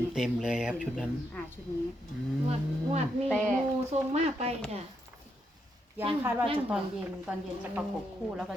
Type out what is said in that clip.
เต็มเลยครับชุดนั้น ชุดนี้ งวดนี้ แต่ หมูส่งมาไปจ้ะ ยังคาดว่าจะตอนเย็นตอนเย็นจะประกบคู่แล้วก็